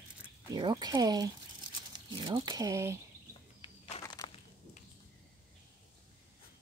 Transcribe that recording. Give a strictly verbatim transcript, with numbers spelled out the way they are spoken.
You're okay. You're okay.